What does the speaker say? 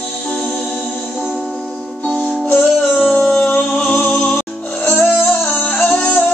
Oh, oh.